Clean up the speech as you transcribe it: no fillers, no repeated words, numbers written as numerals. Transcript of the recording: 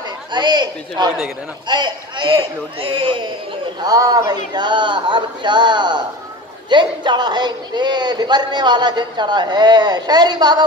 आए पीछे लोग देख रहे हैं ना, आए आए लोग देख रहे हैं। हाँ भैया, हाँ बच्चा, जिन चढ़ा है इनसे बिमरने वाला जिन चढ़ा है। शहरी बाबा।